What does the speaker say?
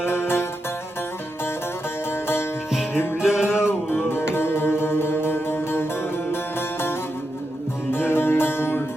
Kimler ağlar? Yine mi?